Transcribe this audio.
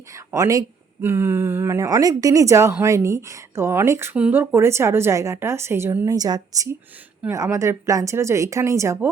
অনেক মানে অনেক দিনই যাওয়া হয়নি, তো অনেক সুন্দর করেছে আরও জায়গাটা, সেই জন্যই যাচ্ছি। আমাদের প্ল্যান ছিল যে এখানেই যাব।